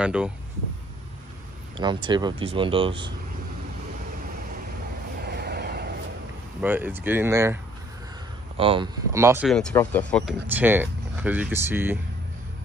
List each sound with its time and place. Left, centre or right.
0.0 s speech: centre
1.8 s speech: centre
5.2 s vehicle: right
6.6 s speech: centre
8.5 s speech: centre